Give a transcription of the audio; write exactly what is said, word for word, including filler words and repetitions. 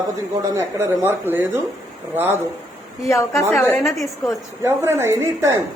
లేకపోతే ఇంకోటి ఎక్కడ రిమార్క్ లేదు, రాదు. ఈ అవకాశం మనదే. ఎవరైనా తీసుకోవచ్చు. ఎవరైనా ఎనీ టైం.